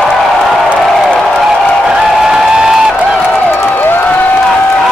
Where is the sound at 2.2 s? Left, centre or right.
Centre.